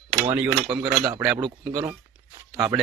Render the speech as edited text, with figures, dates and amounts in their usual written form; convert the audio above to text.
ઓવાની યોનું કામ કરવા તો આપણે આપણું કામ કરો. તો આપણે.